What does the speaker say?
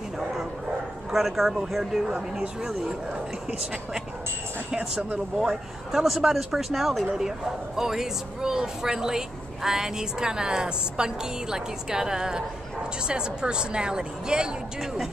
The Greta Garbo hairdo. I mean, he's really a handsome little boy. Tell us about his personality, Lydia. Oh, he's real friendly, and he's kind of spunky, like he's got a, just has a personality. Yeah, you do.